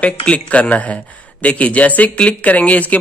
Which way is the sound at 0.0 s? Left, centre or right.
Left.